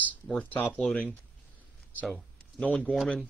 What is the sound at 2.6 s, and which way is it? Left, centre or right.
Speech, centre.